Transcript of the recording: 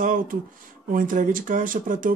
Assalto ou entrega de caixa para ter.